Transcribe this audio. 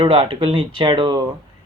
అటుకుల్ని ఇచ్చాడు.